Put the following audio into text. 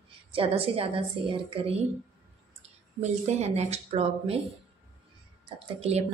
ज़्यादा से ज़्यादा शेयर करें। मिलते हैं नेक्स्ट ब्लॉग में, तब तक के लिए अपना।